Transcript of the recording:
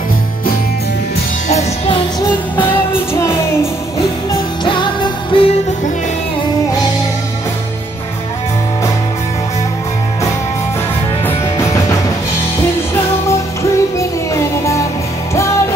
Let's dance with Mary Jane. Ain't no time to feel the pain. It's summer creeping in and I'm tired.